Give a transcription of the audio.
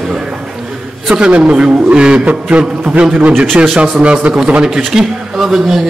Co trener mówił po piątej rundzie? Czy jest szansa na znokautowanie Kliczki? A nawet nie.